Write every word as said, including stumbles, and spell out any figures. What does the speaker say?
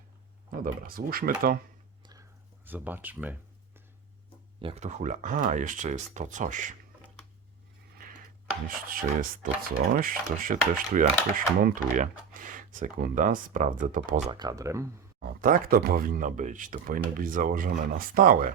No dobra, złóżmy to. Zobaczmy, jak to hula. A, jeszcze jest to coś. Jeszcze jest to coś. To się też tu jakoś montuje. Sekunda, sprawdzę to poza kadrem. O, tak to powinno być. To powinno być założone na stałe.